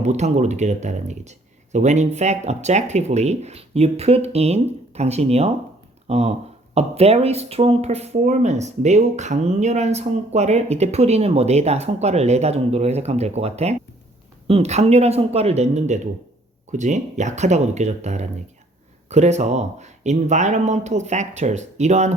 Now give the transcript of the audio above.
못한 거로 느껴졌다는 얘기지. So when in fact objectively you put in, 당신이요, a very strong performance, 매우 강렬한 성과를, 이때 put in은 뭐 내다, 성과를 내다 정도로 해석하면 될 것 같아. 강렬한 성과를 냈는데도, 그지? 약하다고 느껴졌다라는 얘기야. 그래서 environmental factors, 이러한